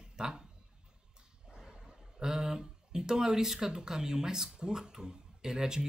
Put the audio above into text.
Tá? Então a heurística do caminho mais curto, ela é